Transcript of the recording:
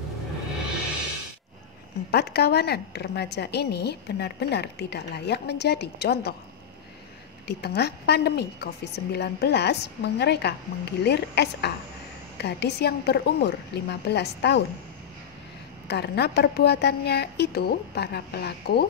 Empat kawanan remaja ini benar-benar tidak layak menjadi contoh. Di tengah pandemi COVID-19, mereka menggilir SA, gadis yang berumur 15 tahun. Karena perbuatannya itu, para pelaku